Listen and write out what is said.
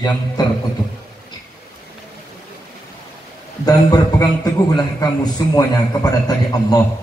Yang terkutuk. Dan berpegang teguhlah kamu semuanya kepada tali Allah.